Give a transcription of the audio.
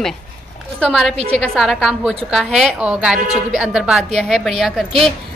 दोस्तों हमारा पीछे का सारा काम हो चुका है और गाय बच्चों को भी अंदर बांध दिया है बढ़िया करके।